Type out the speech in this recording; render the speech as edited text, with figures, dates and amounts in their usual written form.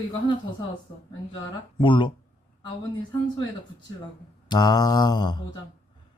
이거 하나 더 사왔어. 왠 줄 알아? 몰라. 아버님 산소에다 붙이려고. 아. 모장.